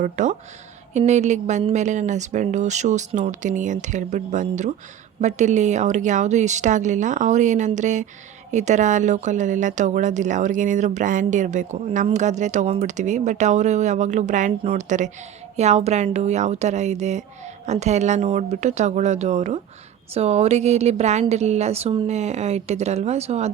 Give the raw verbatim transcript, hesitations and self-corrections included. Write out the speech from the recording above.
ಹೊರಟು. ಇನ್ನು ಇಲ್ಲಿಗೆ ಬಂದಮೇಲೆ ನನ್ನ ಹಸ್ಬೆಂಡು ಶೂಸ್ ನೋಡ್ತೀನಿ ಅಂತ ಹೇಳ್ಬಿಟ್ಟು ಬಂದರು. ಬಟ್ ಇಲ್ಲಿ ಅವ್ರಿಗೆ ಯಾವುದೂ ಇಷ್ಟ ಆಗಲಿಲ್ಲ. ಅವ್ರು ಏನಂದರೆ ಈ ಥರ ಲೋಕಲಲ್ಲೆಲ್ಲ ತೊಗೊಳೋದಿಲ್ಲ, ಅವ್ರಿಗೇನಿದ್ರು ಬ್ರ್ಯಾಂಡ್ ಇರಬೇಕು. ನಮಗಾದರೆ ತೊಗೊಂಡ್ಬಿಡ್ತೀವಿ, ಬಟ್ ಅವರು ಯಾವಾಗಲೂ ಬ್ರ್ಯಾಂಡ್ ನೋಡ್ತಾರೆ, ಯಾವ ಬ್ರ್ಯಾಂಡು ಯಾವ ಥರ ಇದೆ ಅಂತ ಎಲ್ಲ ನೋಡಿಬಿಟ್ಟು ತಗೊಳ್ಳೋದು ಅವರು. ಸೊ ಅವರಿಗೆ ಇಲ್ಲಿ ಬ್ರ್ಯಾಂಡ್ ಇರಲಿಲ್ಲ, ಸುಮ್ಮನೆ ಇಟ್ಟಿದ್ರಲ್ವ, ಸೊ.